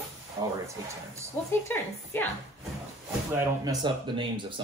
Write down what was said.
Oh, we're gonna take turns. We'll take turns, yeah. Hopefully I don't mess up the names of some.